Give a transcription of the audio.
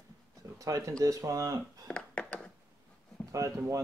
So tighten this one up, tighten one.